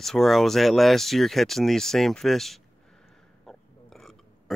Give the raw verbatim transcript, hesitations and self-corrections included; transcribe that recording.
That's where I was at last year catching these same fish.